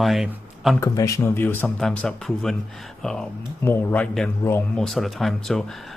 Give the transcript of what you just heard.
My unconventional views sometimes are proven more right than wrong most of the time. So.